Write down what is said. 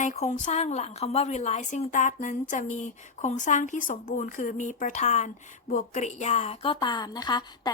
ในโครงสร้างหลังคำว่า realizing that นั้นจะมีโครงสร้างที่สมบูรณ์คือมีประธานบวกกริยาก็ตามนะคะแต่